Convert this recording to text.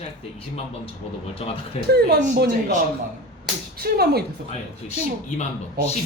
할 때 20만 번 접어도 멀쩡하다 그랬는데 17만 번인가 20만. 17만 번이 됐었어요. 아니 그 12만 번.